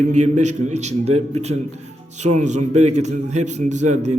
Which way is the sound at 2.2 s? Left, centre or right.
Right.